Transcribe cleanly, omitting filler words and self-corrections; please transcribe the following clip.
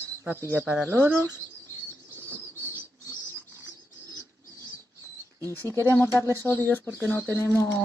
Papilla para loros. Y si queremos darle sólidos porque no tenemos.